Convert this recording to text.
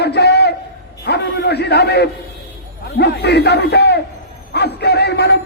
পর্যায়ে হাবিবুর রশিদ হাবিব মুক্তির দাবিতে আজকের এই মানব।